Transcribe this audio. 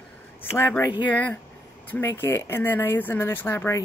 Slab right here to make it, and then I used another slab right